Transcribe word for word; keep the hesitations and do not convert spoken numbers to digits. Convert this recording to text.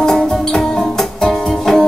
(no speech)